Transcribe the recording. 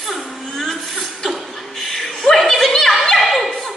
如此多，为的是娘娘母子